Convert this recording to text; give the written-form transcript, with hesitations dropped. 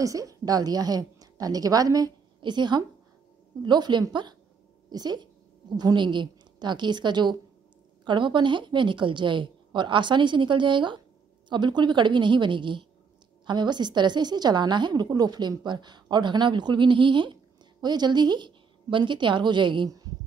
इसे डाल दिया है। डालने के बाद में इसे हम लो फ्लेम पर इसे भूनेंगे ताकि इसका जो कड़वापन है वह निकल जाए और आसानी से निकल जाएगा और बिल्कुल भी कड़वी नहीं बनेगी। हमें बस इस तरह से इसे चलाना है बिल्कुल लो फ्लेम पर और ढकना बिल्कुल भी नहीं है और ये जल्दी ही बन के तैयार हो जाएगी।